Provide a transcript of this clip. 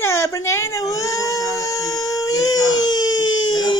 Banana, woo!